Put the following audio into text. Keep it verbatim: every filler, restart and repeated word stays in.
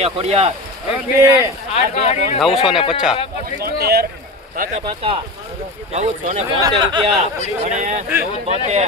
ખોડિયાર. નવસો ને પચાસ. બોતેર પાકા પાકા, ચૌદસો ને બોતેર રૂપિયા અને ચૌદ બોતેર.